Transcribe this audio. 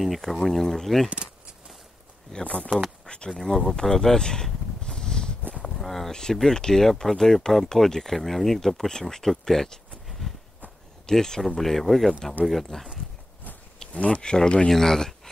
Никому не нужны. Я потом, что не могу продать. Сибирки я продаю прям плодиками, а в них, допустим, штук 5. 10 рублей. Выгодно, выгодно. Но все равно не надо.